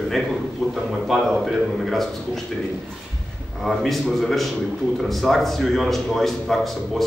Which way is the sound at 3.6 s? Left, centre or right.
Centre.